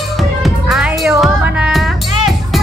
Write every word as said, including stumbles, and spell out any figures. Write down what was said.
Ayo, mana?